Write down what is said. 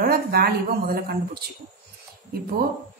வேல்யூவை முதல்ல கண்டுபிடிச்சிக்குவோம். இப்போ.